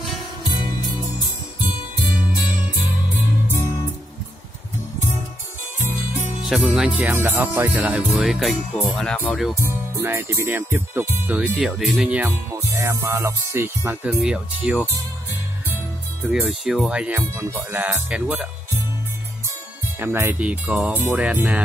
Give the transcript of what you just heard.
Chào mừng anh chị em đã quay trở lại với kênh của Alarm Audio. Hôm nay thì bên em tiếp tục giới thiệu đến anh em một em lọc xì mang thương hiệu Chio. Thương hiệu Chio hay anh em còn gọi là Kenwood ạ. Em này thì có model là